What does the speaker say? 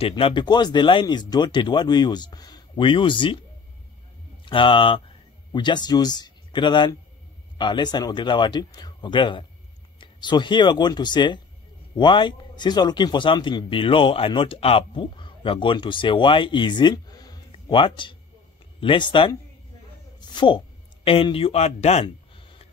Now, because the line is dotted, what do we use? We just use greater than, less than, or greater what? Or greater than. So here we're going to say y, since we're looking for something below and not up, we are going to say y is what? Less than 4. And you are done.